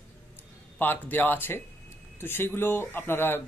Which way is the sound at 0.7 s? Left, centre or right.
Left.